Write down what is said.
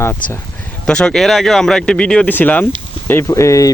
আচ্ছা দর্শক, এর আগেও আমরা একটি ভিডিও দিছিলাম এই